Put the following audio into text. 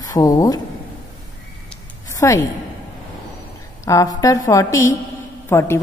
4, 5. After 40, 41.